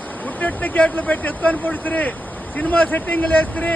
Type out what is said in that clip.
ఉట్టెట్టి గేట్లు పెట్టి ఎత్తుకొని పొడిసిరి, సినిమా సెట్టింగ్లు వేస్త్రి.